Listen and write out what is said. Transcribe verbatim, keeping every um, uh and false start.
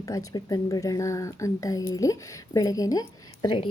ಹಚ್ಬಿಟ್ಟು ಬಂದುಬಿಡೋಣ ಅಂತ ಹೇಳಿ ಬೆಳಗ್ಗೆನೇ ರೆಡಿ.